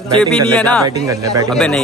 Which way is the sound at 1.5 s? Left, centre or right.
Centre.